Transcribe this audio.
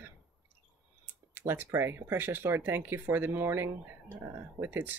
Let's pray. Precious Lord, thank you for the morning with its